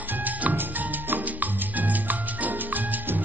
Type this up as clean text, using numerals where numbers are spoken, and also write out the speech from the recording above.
(no speech)